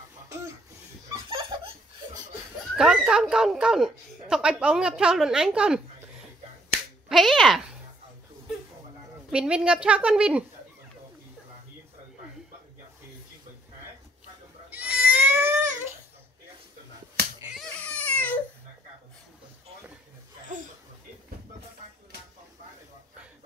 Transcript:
កូនកូនកូនកូនទុកឲ្យបងងើបឈរខ្លួនឯងកូនភីវិនវិនងើបឈរកូនវិន។